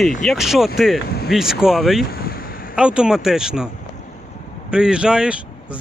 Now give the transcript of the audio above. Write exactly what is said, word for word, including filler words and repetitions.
Якщо ти військовий, автоматично приїжджаєш.